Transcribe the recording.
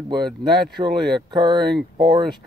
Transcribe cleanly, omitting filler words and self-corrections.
With naturally occurring forest